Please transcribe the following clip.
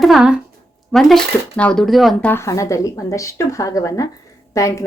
ಅಥವಾ ಒಂದಷ್ಟು ನಾವು ದುಡಿಯುವಂಥ ಹಣದಲ್ಲಿ ಒಂದಷ್ಟು ಭಾಗವನ್ನು ಬ್ಯಾಂಕ್ನಲ್ಲಿ.